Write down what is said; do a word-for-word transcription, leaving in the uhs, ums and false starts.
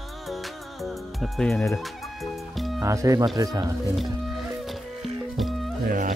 सबै यहाँनिर हाँसै मात्रै छ, हाँसै मात्रै।